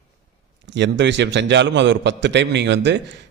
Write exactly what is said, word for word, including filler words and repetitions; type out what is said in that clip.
எந்த விஷயம் செஞ்சாலும் அது ஒரு பத்து டைம் நீங்கள் வந்து.